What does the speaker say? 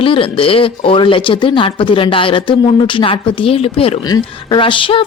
இருந்து 1,42,347 பேரும், ரஷ்யா.